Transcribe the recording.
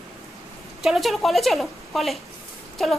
চলো চলো কলে, চলো কলে চলো।